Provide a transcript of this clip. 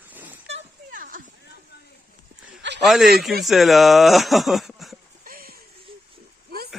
Aleykümselam.